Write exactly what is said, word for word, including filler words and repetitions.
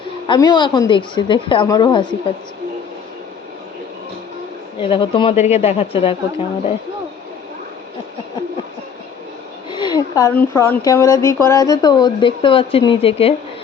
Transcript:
আমিও এখন দেখছি, দেখে আমারও হাসি পাচ্ছে। এ দেখো তোমাদেরকে দেখাচ্ছে, দেখো ক্যামেরায়, কারণ ফ্রন্ট ক্যামেরা দিয়ে করা আছে তো ও দেখতে পাচ্ছে নিজেকে।